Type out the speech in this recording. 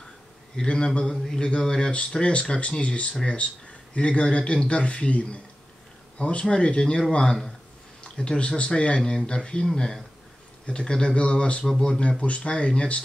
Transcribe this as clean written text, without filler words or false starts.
Или говорят стресс, как снизить стресс. Или говорят эндорфины. А вот смотрите, нирвана. Это же состояние эндорфинное. Это когда голова свободная, пустая, и нет.